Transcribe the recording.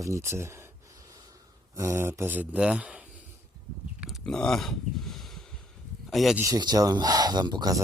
Kierownicy PZD. No a ja dzisiaj chciałem Wam pokazać.